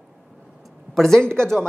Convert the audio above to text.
Present का जो हमारा।